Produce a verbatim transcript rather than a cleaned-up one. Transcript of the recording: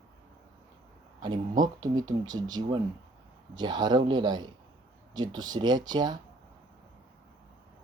आणि मग तुम्ही तुमचं जीवन जे हरवलेलं आहे, जे दुसऱ्याच्या.